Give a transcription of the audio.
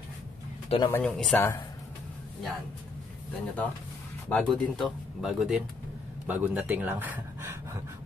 Ito naman yung isa. Yan. Ito nyo to. Bago din to. Bago din. Bagong dating lang.